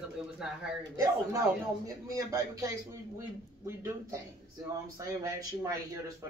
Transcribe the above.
It was not her. It was Oh, no, me and Baby Case, we do things. You know what I'm saying? Man, she might hear this for